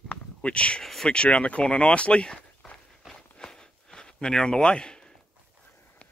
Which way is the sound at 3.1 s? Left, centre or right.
Centre.